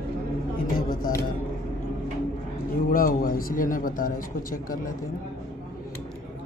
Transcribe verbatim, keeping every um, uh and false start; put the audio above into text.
ये नहीं बता रहा है, ये उड़ा हुआ है इसलिए नहीं बता रहा है। इसको चेक कर लेते हैं।